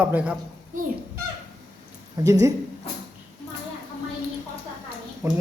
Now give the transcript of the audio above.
อบเลยครับ นี่ เอากินสิ ทำไมอ่ะทำไมมีคอสราคานี้